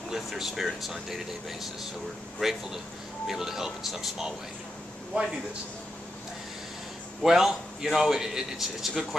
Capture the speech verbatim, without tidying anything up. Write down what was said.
Lift their spirits on a day-to-day basis. So we're grateful to be able to help in some small way. Why do this? Well, you know, it, it's, it's a good question.